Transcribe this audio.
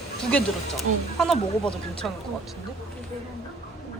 두 개 들었잖아. 응. 하나 먹어봐도 괜찮을 것 같은데?